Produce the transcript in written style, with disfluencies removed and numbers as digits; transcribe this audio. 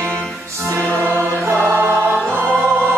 Stood.